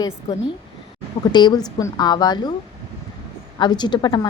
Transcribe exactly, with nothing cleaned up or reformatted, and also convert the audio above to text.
వేసుకొని ఒక table spoon ఆవాలు, అవి చిటపట.